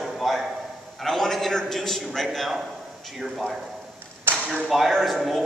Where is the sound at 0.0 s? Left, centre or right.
Centre.